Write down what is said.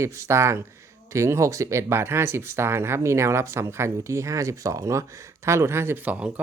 สตางค์ถึง 61 บาท 50 สตางค์นะครับ มีแนวรับสำคัญอยู่ที่ 52 เนาะ ถ้าหลุด 52 ก็